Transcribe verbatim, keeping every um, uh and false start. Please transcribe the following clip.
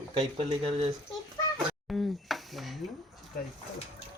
കയ്പല്ലേ? ഉം. കയ്പ.